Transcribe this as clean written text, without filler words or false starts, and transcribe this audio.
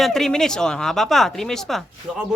3 minutes. Oh, haba pa. 3 minutes pa.